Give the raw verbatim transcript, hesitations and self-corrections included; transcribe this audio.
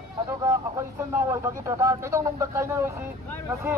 ꯑꯗꯨꯒ ꯑꯩꯈꯣꯏ ꯏꯆꯤꯟ ꯏꯅꯥꯎ ꯑꯣꯏꯕꯒꯤ ꯕꯦꯕꯥꯔ ꯀꯩꯗꯧꯅꯨꯡꯗ ꯀꯥꯏꯅꯔꯣꯏꯁꯤ ꯉꯁꯤ।